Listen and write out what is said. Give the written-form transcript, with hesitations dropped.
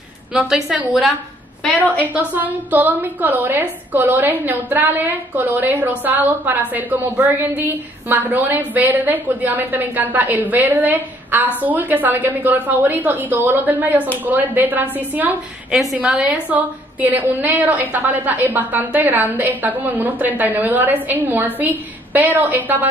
No estoy segura. Pero estos son todos mis colores, colores neutrales, colores rosados para hacer como burgundy, marrones, verdes, que últimamente me encanta el verde, azul, que saben que es mi color favorito, y todos los del medio son colores de transición. Encima de eso tiene un negro. Esta paleta es bastante grande, está como en unos $39 en Morphe, pero esta paleta